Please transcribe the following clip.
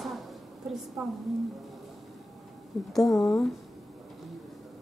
При исполнении. Да.